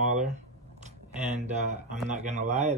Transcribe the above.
And I'm not gonna lie,